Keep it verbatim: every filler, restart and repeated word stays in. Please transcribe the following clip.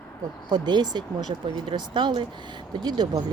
По, по десять, може, повідростали, тоді додаю.